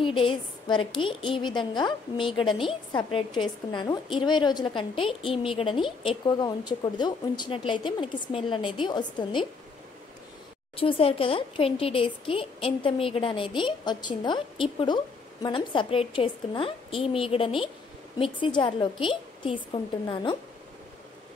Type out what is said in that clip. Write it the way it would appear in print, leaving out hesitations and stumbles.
Days వరకు ఈ విధంగా మీగడని సపరేట్ చేసుకున్నాను. 20 రోజుల కంటే ఈ మీగడని ఎక్కువగా ఉంచకూడదు, ఉంచినట్లయితే మనకి స్మెల్ అనేది వస్తుంది. చూసారు కదా, 20 డేస్కి ఎంత మీగడ అనేది వచ్చిందో. ఇప్పుడు మనం సపరేట్ చేసుకున్న ఈ మీగడని మిక్సీ జార్లోకి తీసుకుంటున్నాను.